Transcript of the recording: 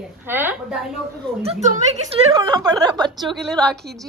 हैं? डायलॉग तो तुम्हें किस लिए रोना पड़ रहा है बच्चों के लिए राखी जी?